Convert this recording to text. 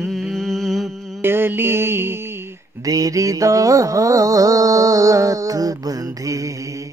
अली बेरिदा हाथ बंधे।